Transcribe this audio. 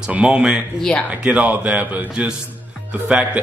To moment. Yeah. I get all that, but just the fact that